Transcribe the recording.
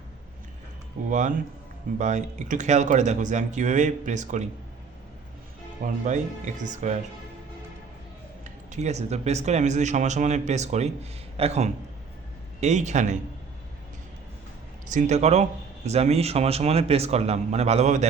One by, একটু খেয়াল করে দেখো যে আমি কীভাবে প্রেস করি, one by x square, ঠিক আছে? তো প্রেস করে আমি যদি সমান সমানে প্রেস করি, এখন এইখানে চিন্তা করো যে আমি সমান সমানে প্রেস করলাম, মানে ভালোভাবে।